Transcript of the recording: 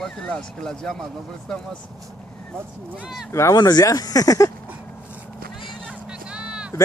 Igual que las llamas, ¿no? Pero está más chingón. Vámonos ya.